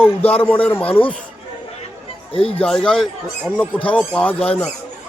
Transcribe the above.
উদার মনের মানুষ এই জায়গায় অন্য কোথাও পাওয়া যায় না।